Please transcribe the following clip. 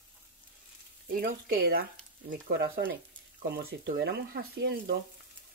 Y nos queda, mis corazones, como si estuviéramos haciendo